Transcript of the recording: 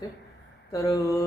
तर.